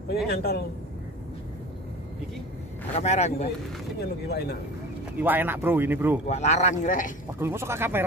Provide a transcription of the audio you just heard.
Kaya nyantol. Iki Kakap merah, Mbak. Iki ngono ki iwak enak. Iwak enak, Bro, ini, Bro. Iwak larang iki, rek. Waduh, masuk kakap merah.